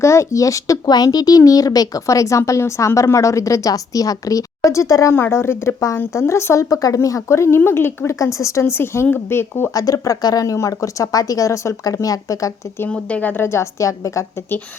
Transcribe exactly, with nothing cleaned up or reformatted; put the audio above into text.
ಎಷ್ಟು ಕ್ವಾಂಟಿಟಿ ನೀರು ಬೇಕು. ಫಾರ್ ಎಕ್ಸಾಂಪಲ್, ನೀವು ಸಾಂಬಾರು ಮಾಡೋರಿದ್ರೆ ಜಾಸ್ತಿ ಹಾಕ್ರಿ, ಗೊಜ್ಜು ಥರ ಮಾಡೋರಿದ್ರಪ್ಪ ಅಂತಂದ್ರೆ ಸ್ವಲ್ಪ ಕಡಿಮೆ ಹಾಕೋರಿ. ನಿಮಗೆ ಲಿಕ್ವಿಡ್ ಕನ್ಸಿಸ್ಟೆನ್ಸಿ ಹೆಂಗೆ ಬೇಕು ಅದ್ರ ಪ್ರಕಾರ ನೀವು ಮಾಡ್ಕೋರಿ. ಚಪಾತಿಗಾದ್ರೆ ಸ್ವಲ್ಪ ಕಡಿಮೆ ಹಾಕ್ಬೇಕಾಗ್ತೈತಿ, ಮುದ್ದೆಗಾದ್ರೆ ಜಾಸ್ತಿ ಹಾಕ್ಬೇಕಾಗ್ತೈತಿ.